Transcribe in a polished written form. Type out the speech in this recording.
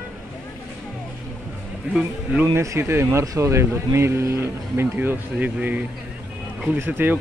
Lunes 7 de marzo del 2022, desde Julio Cetello.